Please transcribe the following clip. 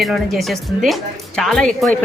చేసేస్తుంది. చాలా ఎక్కువ.